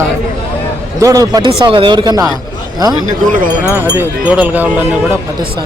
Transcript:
దూడలు పట్టిస్తావు కదా ఎవరికన్నా? అదే దూడలు కావాలన్నా కూడా పట్టిస్తాను.